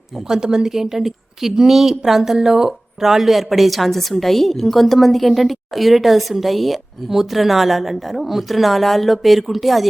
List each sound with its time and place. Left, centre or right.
0.3 s a woman's voice: centre